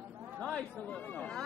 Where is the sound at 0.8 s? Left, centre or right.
Left.